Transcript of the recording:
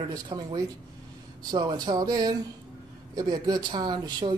This coming week. So until then, it'll be a good time to show